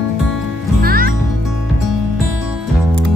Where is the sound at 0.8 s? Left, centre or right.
Centre.